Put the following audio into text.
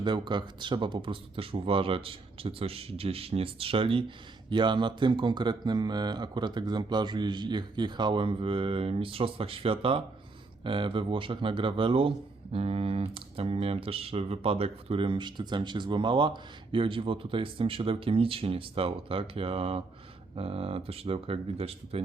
Siodełkach trzeba po prostu też uważać, czy coś gdzieś nie strzeli. Ja na tym konkretnym akurat egzemplarzu jechałem w Mistrzostwach Świata we Włoszech na gravelu. Tam miałem też wypadek, w którym sztyca mi się złamała i o dziwo tutaj z tym siodełkiem nic się nie stało, tak? Ja to siodełko, jak widać, tutaj.